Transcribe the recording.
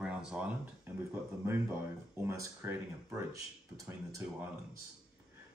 Browns Island, and we've got the Moonbow almost creating a bridge between the two islands.